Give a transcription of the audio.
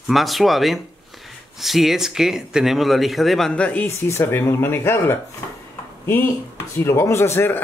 Más suave si es que tenemos la lija de banda y si sabemos manejarla. Y si lo vamos a hacer